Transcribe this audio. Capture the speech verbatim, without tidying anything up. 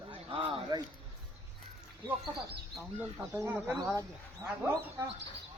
Right.